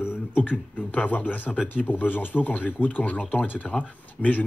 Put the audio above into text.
Aucune. Je peux avoir de la sympathie pour Besancenot quand je l'écoute, quand je l'entends, etc. Mais je